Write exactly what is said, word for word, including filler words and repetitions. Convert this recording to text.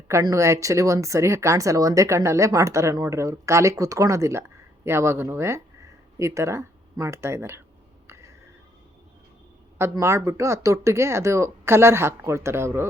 ಕಣ್ಣು ಆ್ಯಕ್ಚುಲಿ ಒಂದು ಸರಿಯಾಗಿ ಕಾಣಿಸಲ್ಲ, ಒಂದೇ ಕಣ್ಣಲ್ಲೇ ಮಾಡ್ತಾರೆ ನೋಡ್ರಿ ಅವ್ರು. ಖಾಲಿ ಕೂತ್ಕೊಳೋದಿಲ್ಲ ಯಾವಾಗೂ. ಈ ಥರ ಮಾಡ್ತಾಯಿದ್ದಾರೆ. ಅದು ಮಾಡಿಬಿಟ್ಟು ಆ ತೊಟ್ಟಿಗೆ ಅದು ಕಲರ್ ಹಾಕ್ಕೊಳ್ತಾರೆ ಅವರು.